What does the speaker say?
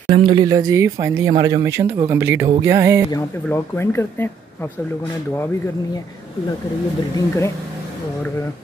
अल्हम्दुलिल्लाह जी, फाइनली हमारा जो मिशन था वो कंप्लीट हो गया है। यहाँ पे व्लॉग को एंड करते हैं। आप सब लोगों ने दुआ भी करनी है, अल्लाह करे ये ब्रीडिंग करें और।